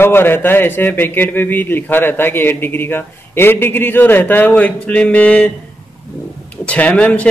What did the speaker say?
हुआ रहता है, ऐसे पैकेट पे भी लिखा रहता है कि 8 डिग्री का। 8 डिग्री जो रहता है वो एक्चुअली में 6 mm से।